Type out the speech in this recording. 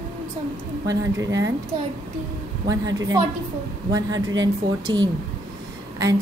Something. 100 and 30. 100 and 44. 114. And